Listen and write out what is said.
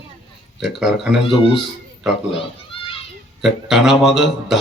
त्या कारखान्यात जो ऊस टाकला त्या टनामागं.